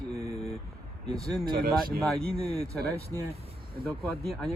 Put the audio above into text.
Jeżyny, Czereśnie. Maliny, czereśnie, dokładnie, a nie.